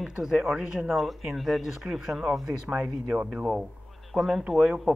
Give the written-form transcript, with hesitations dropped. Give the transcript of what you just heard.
To the original in the description of this my video below. Komentuoju po.